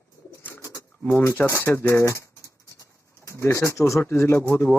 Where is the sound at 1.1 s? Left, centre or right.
Left.